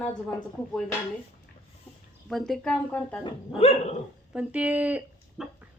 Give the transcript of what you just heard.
आजोबांचं खूप वय झाले, पण ते काम करतात. पण ते.